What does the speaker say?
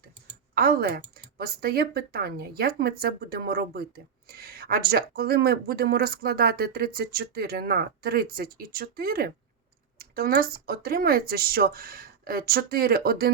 Але постає питання, як ми це будемо робити? Адже коли ми будемо розкладати 34 на 34, то в нас отримається, що 4 одиниці.